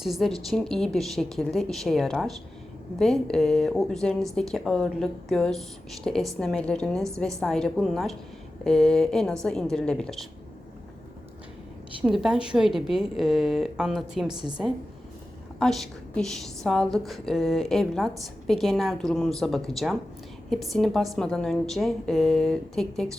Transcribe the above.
Sizler için iyi bir şekilde işe yarar ve o üzerinizdeki ağırlık, göz, işte esnemeleriniz vesaire bunlar en aza indirilebilir. Şimdi ben şöyle bir anlatayım size. Aşk, iş, sağlık, evlat ve genel durumunuza bakacağım. Hepsini basmadan önce tek tek.